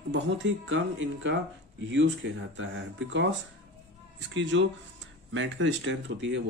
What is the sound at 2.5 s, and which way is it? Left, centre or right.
Speech, right.